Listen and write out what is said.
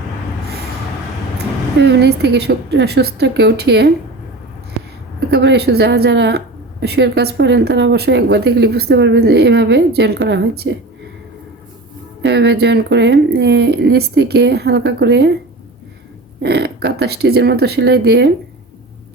এভাবে নিচ থেকে সুচটাকে উঠিয়ে একেবারে সোজা, যারা শুয়ের কাজ পারেন তারা অবশ্যই একবার দেখলে বুঝতে পারবেন যে এভাবে জয়েন করা হয়েছে। এভাবে জয়েন করে নিচ থেকে হালকা করে কাঁথা স্টিচের মতো সেলাই দিয়ে।